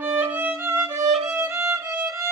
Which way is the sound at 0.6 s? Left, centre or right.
Right.